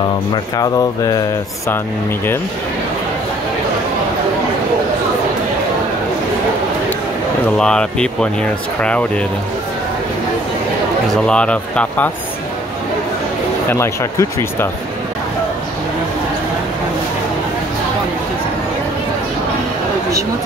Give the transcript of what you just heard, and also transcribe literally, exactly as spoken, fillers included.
Uh, Mercado de San Miguel. There's a lot of people in here. It's crowded. There's a lot of tapas and like charcuterie stuff.